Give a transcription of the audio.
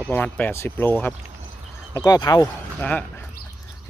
ประมาณ 80 โลครับ แล้วก็เพลานะฮะ